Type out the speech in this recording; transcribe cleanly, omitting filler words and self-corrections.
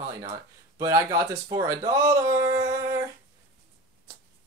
Probably not. But I got this for $1.